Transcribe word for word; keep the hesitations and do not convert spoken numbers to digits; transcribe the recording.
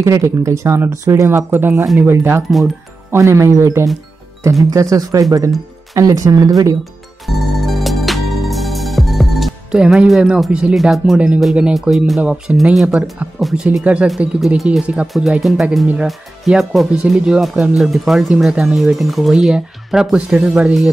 देख रहे टेक्निकल शान और इस वीडियो में आपको बताऊंगा enable dark mode on M I U I ten. Then hit the subscribe button and let's jump into the video. तो M I U I में officially dark mode enable करने का कोई मतलब ऑप्शन नहीं है, पर आप ऑफिशियली कर सकते हैं, क्योंकि देखिए जैसे कि आपको जो आइकन पैकेज मिल रहा है ये आपको ऑफिशियली जो आपका मतलब डिफॉल्ट थीम रहता है M I U I ten को वही है। और आपको स्टेटस बार देखिए।